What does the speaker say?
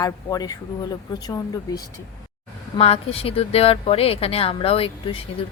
তারপরে শুরু হলো প্রচণ্ড বৃষ্টি। মাকে সিঁদুর দেওয়ার পরে এখানে আমরাও একটু সিঁদুর।